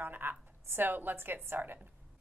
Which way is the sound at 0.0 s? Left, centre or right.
Right.